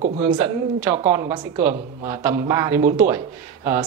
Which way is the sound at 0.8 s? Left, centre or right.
Centre.